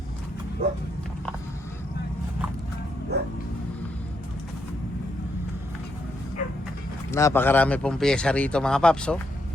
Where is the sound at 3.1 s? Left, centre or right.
Right.